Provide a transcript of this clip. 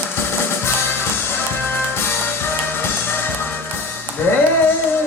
네.